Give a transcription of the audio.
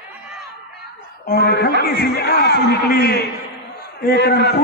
और एक हल्की सी आस निकली, एक रन।